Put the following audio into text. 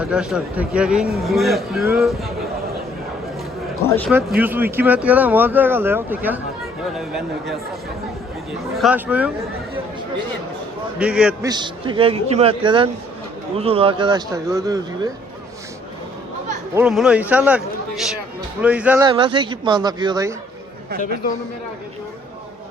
Arkadaşlar tekerin büyüklüğü kaç metre? Yusuf 2 metreden fazla herhalde ya teker. Öyle bir ben de kıyaslarsak. Kaç boyun? 1.70. 1.70. Teker 2 metreden uzun arkadaşlar, gördüğünüz gibi. Oğlum buna insanlar nasıl ekipman takıyor dayı? İşte biz de onu merak ediyoruz.